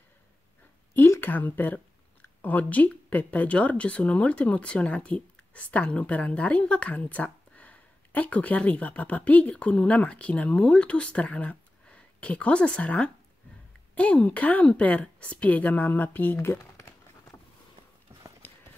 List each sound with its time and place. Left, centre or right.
1.2 s a woman's voice: left
18.4 s clip-clop: left